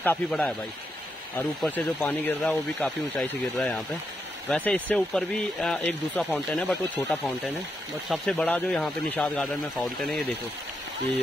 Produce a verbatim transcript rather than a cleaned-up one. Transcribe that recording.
काफी बड़ा है भाई, और ऊपर से जो पानी गिर रहा है वो भी काफी ऊंचाई से गिर रहा है यहाँ पे। वैसे इससे ऊपर भी एक दूसरा फाउंटेन है, बट वो छोटा फाउंटेन है। बट सबसे बड़ा जो यहाँ पे निषाद गार्डन में फाउंटेन है, ये देखो ये।